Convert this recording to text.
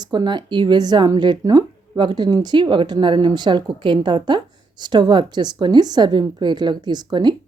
చేసుకున్న ఈ వెజ్ ఆమ్లెట్ను 1 నుంచి 1.5 నిమిషాలు కుక్ అయిన తర్వాత స్టవ్ ఆఫ్ చేసుకొని సర్వింగ్ ప్లేట్లోకి తీసుకొని.